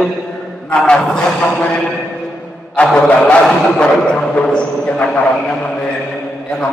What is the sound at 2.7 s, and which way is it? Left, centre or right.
A man's voice, centre.